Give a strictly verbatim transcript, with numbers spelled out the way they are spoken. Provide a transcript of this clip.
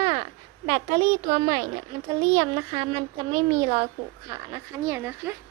แบตเตอรี่ตัวใหม่เนี่ยมันจะเรียบนะคะ มันจะไม่มีรอยขรุขระนะคะเนี่ยนะคะ